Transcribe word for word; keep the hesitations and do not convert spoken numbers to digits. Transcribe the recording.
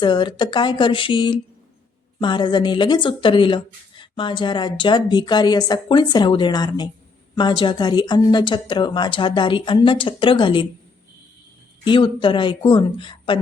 तर तर काय करशील? महाराजांनी लगेच उत्तर दिलं, माझ्या राज्यात भिकारी असा कुणीच राहू देणार नाही. माझ्या घरी अन्नछत्र, माझ्या दारी अन्नछत्र घालीन. ही उत्तरं ऐकून.